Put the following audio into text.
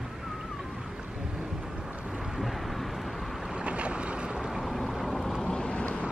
(no speech)